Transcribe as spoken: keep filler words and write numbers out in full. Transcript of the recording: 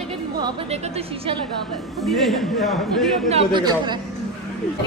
लेकिन वहाँ पे देखो तो शीशा लगा हुआ है, खुद ही देखा, खुद ही अपने आप को देख रहा है।